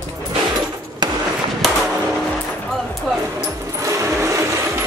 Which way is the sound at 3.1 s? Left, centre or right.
Centre.